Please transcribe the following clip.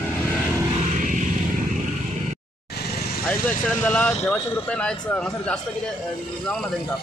आयज जो एक्सिडंट जाला, देवाच्या कृपेन आयज हांगासर जास्त कितें जावना तांकां.